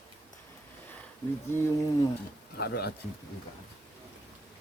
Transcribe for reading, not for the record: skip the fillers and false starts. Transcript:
লিচিয়াম আরও আছে গাছ।